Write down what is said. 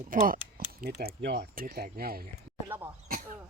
พ่อ ไม่แตกยอดไม่แตกเง่าเนี่ย แล้วบอกเออ